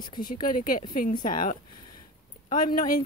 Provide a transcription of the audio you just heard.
Because you've got to get things out. I'm not in.